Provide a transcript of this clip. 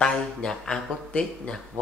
Tay, nhạc acoustic, nhạc.